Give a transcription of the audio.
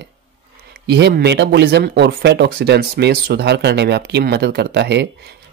यह मेटाबॉलिज्म और fat oxidants में सुधार करने में आपकी मदद करता है।